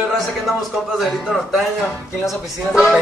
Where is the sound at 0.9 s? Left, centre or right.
Centre.